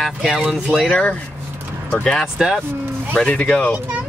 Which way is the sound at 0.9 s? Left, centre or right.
Left.